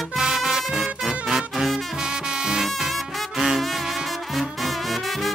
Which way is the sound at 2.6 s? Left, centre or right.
Centre.